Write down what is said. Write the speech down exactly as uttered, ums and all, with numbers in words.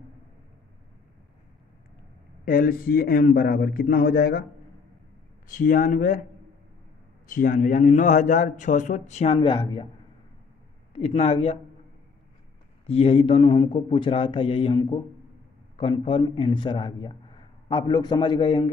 L C M बराबर कितना हो जाएगा, छियानवे छियानवे, यानी नौ हज़ार छः सौ छियानवे आ गया, इतना आ गया। यही दोनों हमको पूछ रहा था, यही हमको कन्फर्म आंसर आ गया। आप लोग समझ गए होंगे।